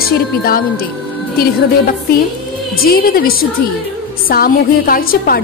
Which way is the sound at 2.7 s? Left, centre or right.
Left.